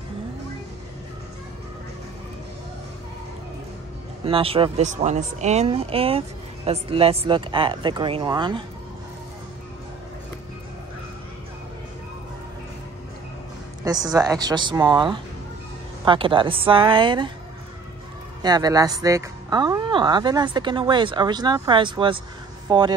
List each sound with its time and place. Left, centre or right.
4.3 s speech: centre
13.8 s speech: centre
18.4 s speech: centre